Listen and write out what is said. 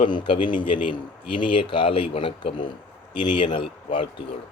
கவிநெஞ்சனின் இனிய காலை வணக்கமும் இனிய நல் வாழ்த்துகளும்.